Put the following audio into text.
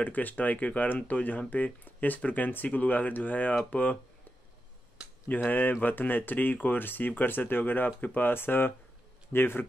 के स्ट्राइक के कारण। तो जहाँ पे इस फ्रिक्वेंसी को लगाकर जो है आप जो है वतन HD को रिसीव कर सकते हो। अगर आपके पास ये।